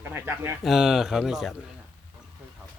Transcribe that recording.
เขาไม่ให้จับไง เออ เขาไม่จับ